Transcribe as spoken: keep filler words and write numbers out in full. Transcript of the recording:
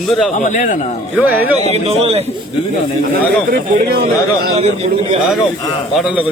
లేదన్నా. ఇరవై ఐదు. ఆగం. ఆగం. ఆగం. మాటల్లో.